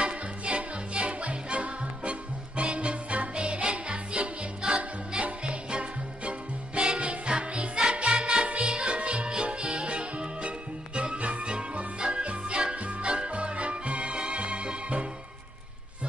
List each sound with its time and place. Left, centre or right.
0.0 s music: right
8.2 s music: centre